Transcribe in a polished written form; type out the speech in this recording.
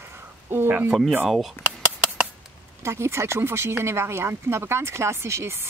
Und ja, von mir auch. Da gibt es halt schon verschiedene Varianten, aber ganz klassisch ist